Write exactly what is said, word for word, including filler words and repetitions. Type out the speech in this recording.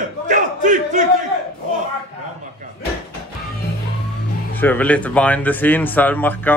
Ja, tryck, tryck, tryck! Kör vi lite behind the scenes här, Mackan.